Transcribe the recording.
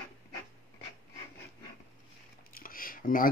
আমি।